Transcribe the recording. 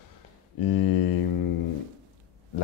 Y